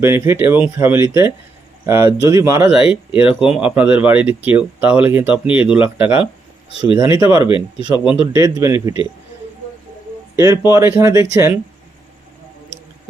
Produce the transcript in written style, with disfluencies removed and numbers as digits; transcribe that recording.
Benefit এবং ফ্যামিলিতে যদি মারা যায় এরকম আপনাদের বাড়ির কেউ, তাহলে কিন্তু আপনি এই 2 লাখ টাকা সুবিধা নিতে পারবেন কৃষক বন্ধু ডেথ বেনিফিটে। এরপর এখানে দেখছেন।